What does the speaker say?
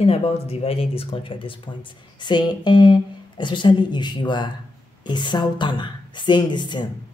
About dividing this country at this point, saying, especially if you are a Southerner, saying this thing.